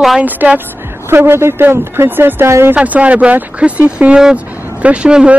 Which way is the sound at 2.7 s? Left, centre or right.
Right.